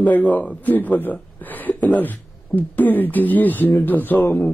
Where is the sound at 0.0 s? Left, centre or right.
Left.